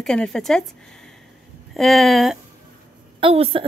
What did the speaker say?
كان الفتاة أو.